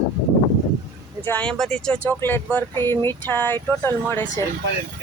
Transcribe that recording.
જો અહીંયા બધી જો ચોકલેટ, બરફી, મીઠાઈ ટોટલ મળે છે.